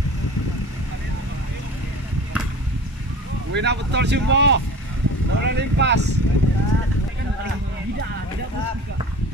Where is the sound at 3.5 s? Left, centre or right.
Right.